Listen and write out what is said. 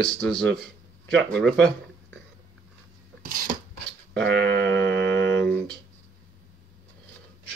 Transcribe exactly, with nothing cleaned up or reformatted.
Blisters of Jack the Ripper and.